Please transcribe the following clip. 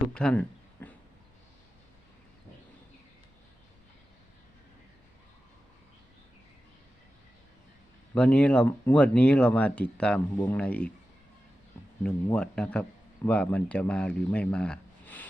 ทุกท่าน วันนี้เรางวดนี้เรามาติดตามวงในอีก หนึ่งงวดนะครับ ว่ามันจะมาหรือไม่มา